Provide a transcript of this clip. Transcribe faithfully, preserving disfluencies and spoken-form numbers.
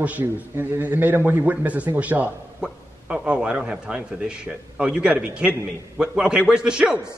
Shoes, and it made him where he wouldn't miss a single shot. What? Oh, oh, I don't have time for this shit. Oh, you gotta be kidding me. What, okay, where's the shoes?